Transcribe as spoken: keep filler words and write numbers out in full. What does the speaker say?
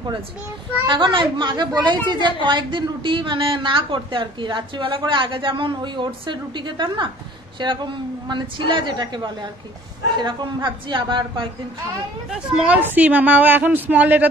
করেছি। এখন মাকে বলেইছি যে কয়েকদিন রুটি মানে না করতে আর কি, রাত্রিবেলা করে আগে যেমন ওই ওটসের রুটি খেতাম না, সেরকম মানে ছিলা যেটাকে বলে আর কি, সেরকম ভাবছি আবার কয়েকদিন খাবো। স্মল সি মামা, ও এখন স্মল লেটার।